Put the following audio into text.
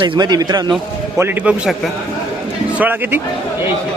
साईजमध्ये मित्रांनो, क्वालिटी बघू शकता. 16 किती?